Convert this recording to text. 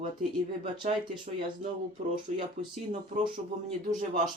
І вибачайте, що я знову прошу. Я постійно прошу, бо мені дуже важко.